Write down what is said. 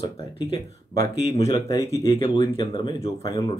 सकता है, ठीक है। बाकी मुझे लगता है कि 1 या 2 दिन के अंदर में जो फाइनल।